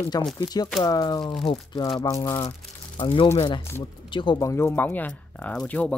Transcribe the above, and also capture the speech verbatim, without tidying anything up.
Trong một cái chiếc uh, hộp uh, bằng uh, bằng nhôm này này, một chiếc hộp bằng nhôm bóng nha. Đó, một chiếc hộp bằng.